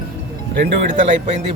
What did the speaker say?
రెండు విడతలు అయిపోయింది.